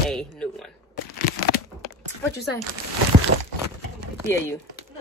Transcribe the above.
a new one. What you say? Yeah, you.